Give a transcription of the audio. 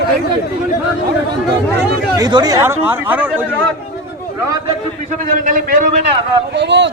এই দড়ি আরো আরো রথ একটু পিছনে যাবে, নাহলে বেরোবে না রথ।